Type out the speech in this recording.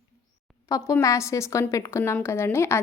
పప్పు మ్యాష్ చేసుకొని పెట్టుకున్నాం కదండి.